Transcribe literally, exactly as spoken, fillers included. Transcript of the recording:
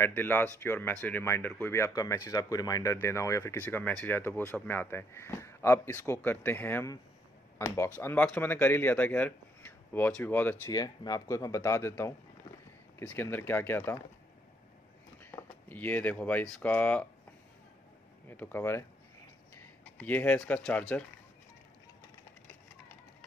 At the last your message reminder, कोई भी आपका मैसेज आपको रिमाइंडर देना हो या फिर किसी का मैसेज आए तो वो सब में आता है। अब इसको करते हैं हम अनबॉक्स। अनबॉक्स तो मैंने कर ही लिया था, खैर वॉच भी बहुत अच्छी है। मैं आपको इसमें बता देता हूँ कि इसके अंदर क्या क्या था। ये देखो भाई, इसका ये तो कवर है, ये है इसका चार्जर।